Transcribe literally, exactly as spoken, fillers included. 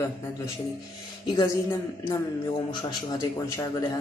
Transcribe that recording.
Nedvesedik. Igaz, így nem, nem jó a mosási hatékonysága, de hát.